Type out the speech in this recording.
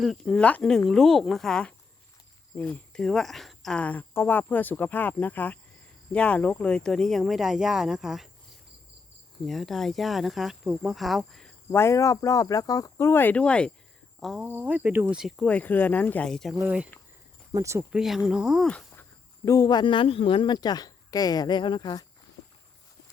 ละหนึ่งลูกนะคะ นี่ถือว่า ก็ว่าเพื่อสุขภาพนะคะ หญ้ารกเลยตัวนี้ยังไม่ได้หญ้านะคะ เดี๋ยวได้หญ้านะคะปลูกมะพร้าวไว้รอบๆแล้วก็กล้วยด้วยอ๋อไปดูสิกล้วยเครือนั้นใหญ่จังเลย มันสุกหรือยังเนาะ ดูวันนั้นเหมือนมันจะแก่แล้วนะคะ